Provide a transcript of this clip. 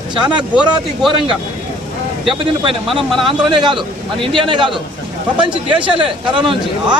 చాలా ఘోరాతి ఘోరంగా దెబ్బతినిపోయినాయి. మన ఆంధ్రనే కాదు, మన ఇండియానే కాదు, ప్రపంచ దేశాలే కరోనా నుంచి. ఆ